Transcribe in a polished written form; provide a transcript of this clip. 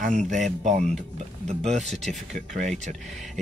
and their bond, the birth certificate created.